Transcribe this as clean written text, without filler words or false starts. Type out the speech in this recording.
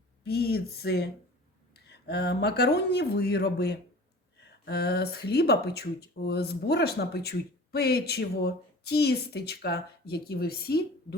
Піци, макаронні вироби. З хліба печуть, з борошна печуть печиво, тістечка, які ви всі дуже.